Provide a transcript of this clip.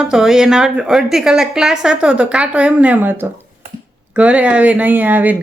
તો એના અડધી કલાક ક્લાસ હતો તો કાંટો એમને એમ હતો. ઘરે આવીને અહીંયા આવીને.